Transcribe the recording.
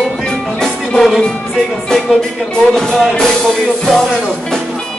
Допир на листи бодови, сега секој вика ко да трае векови оставено.